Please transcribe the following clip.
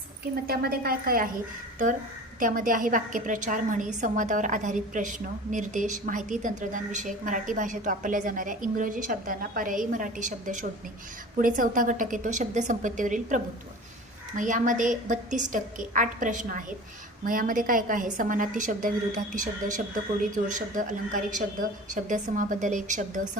Okay, मग त्यामध्ये काय काय आहे? तर त्यामध्ये आहे वाक्यप्रचार, म्हणी, संवादावर आधारित प्रश्न, निर्देश, माहिती तंत्रज्ञान विषयक मराठी भाषेत वापरल्या जाणाऱ्या इंग्रजी शब्दांना पर्यायी मराठी शब्द शोधणे. पुढे चौथा घटक येतो शब्दसंपत्तीवरील प्रभुत्व. मग यामध्ये 32% 8 प्रश्न आहेत. मग यामध्ये काय काय आहे? समानार्थी शब्द, विरुद्धार्थी शब्द, शब्दकोडी, जोडशब्द, अलंकारिक शब्द, शब्दसमूहाबद्दल एक शब्द.